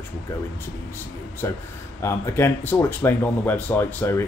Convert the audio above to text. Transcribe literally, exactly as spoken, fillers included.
Which will go into the E C U. So um, again, it's all explained on the website, so.